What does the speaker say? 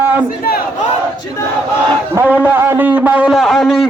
Maula Ali, Maula Ali.